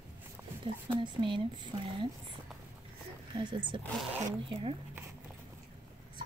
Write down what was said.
This one is made in France. There's a zipper pull here.